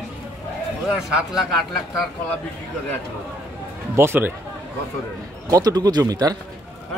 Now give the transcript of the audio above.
ওরা 7 লাখ 8 লাখ টাকার কলা বিক্রি করে এক লোক। বছরে? বছরে। কতটুকু জমি তার?